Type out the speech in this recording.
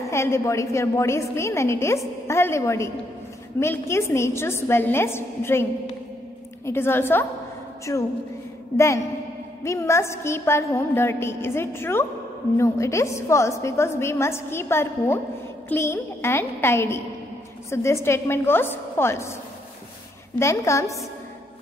Healthy body. If your body is clean, then it is a healthy body. Milk is nature's wellness drink. It is also true. Then we must keep our home dirty. Is it true? No, it is false, because we must keep our home clean and tidy. So this statement goes false. Then comes,